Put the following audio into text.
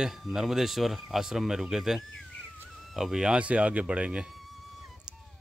नर्मदेश्वर आश्रम में रुके थे, अब यहाँ से आगे बढ़ेंगे।